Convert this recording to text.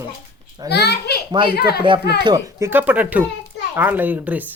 आणि माझे कपडे आपले ठेवा, ते कपाटात ठेव. आणला एक ड्रेस.